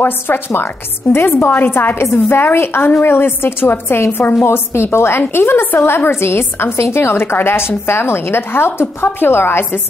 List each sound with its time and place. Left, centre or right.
0.0 s a woman's voice: left